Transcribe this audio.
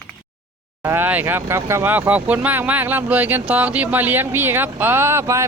ได้ครับครับครับเอาขอบคุณมากมากร่ำรวยเงินทองที่มาเลี้ยงพี่ครับอ๋อไป